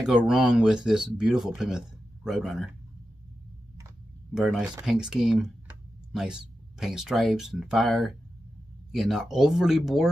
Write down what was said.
Can't go wrong with this beautiful Plymouth Roadrunner. Very nice paint scheme, nice paint stripes and fire. Again, not overly